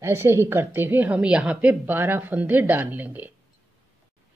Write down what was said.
ऐसे ही करते हुए हम यहाँ पे 12 फंदे डाल लेंगे।